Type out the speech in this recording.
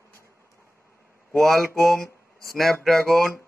Qualcomm Snapdragon.